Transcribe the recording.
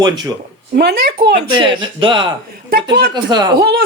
Кончу. Мене кончиш? Тебе, да. Бо ти вже Так от, казала.